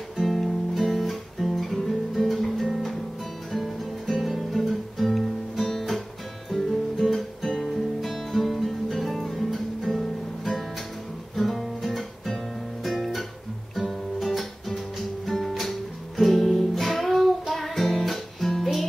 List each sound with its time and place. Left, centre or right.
0.2 s guitar: centre
7.1 s guitar: centre
11.3 s music: centre
12.8 s guitar: centre
13.7 s music: centre